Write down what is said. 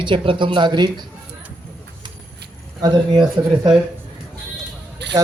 चे प्रथम नागरिक आदरणीय सगरे साहेब.